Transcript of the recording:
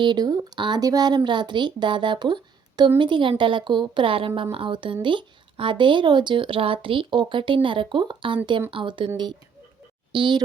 7 ఆదివారం రాత్రి దాదాపు 9 గంటలకు ప్రారంభం అవుతుంది. అదే రోజు రాత్రి 1:30కు అంత్యం అవుతుంది. ఈ.